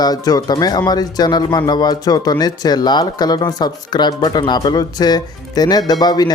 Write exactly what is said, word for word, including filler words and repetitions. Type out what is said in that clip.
જો તમે અમારી ચેનલમાં નવા છો તો નીચે લાલ કલરનું સબસ્ક્રાઇબ બટન આપેલું છે, તેને દબાવીને.